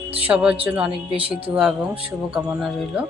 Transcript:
সবার জন্য অনেক বেশি দোয়া এবং শুভকামনা রইল।